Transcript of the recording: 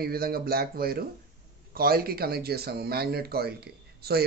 ఈ విధంగా black wire కాయిల్కి connect చేసాము, మ్యాగ్నెట్ కాయిల్కి. సో.